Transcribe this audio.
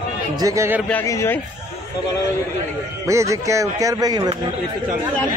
जे क्या क्या रुपया की जी भाई? सब अलग अलग रेट के भैया। जे क्या क्या रुपये की वैसे? 140।